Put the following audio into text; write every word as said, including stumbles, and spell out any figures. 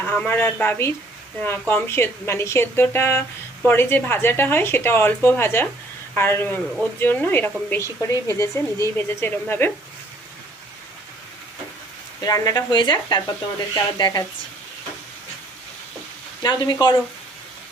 আমার আর বাবির কম সেদ্ধ, মানে সেদ্ধটা পরে যে ভাজাটা হয় সেটা অল্প ভাজা, আর ওর জন্য এরকম বেশি করেই ভেজেছে, নিজেই ভেজেছে এরকমভাবে। রান্নাটা হয়ে যাক, তারপর তোমাদেরকে আবার দেখাচ্ছি। নাও তুমি করো।